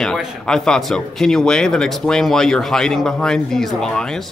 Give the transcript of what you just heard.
I thought so. Can you wave and explain why you're hiding behind these lies?